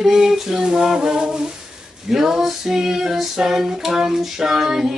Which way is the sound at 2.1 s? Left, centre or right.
Centre.